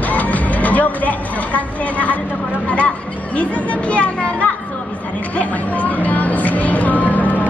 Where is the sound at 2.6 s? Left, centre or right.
Left.